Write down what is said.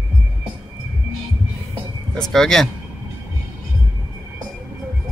Let's go again.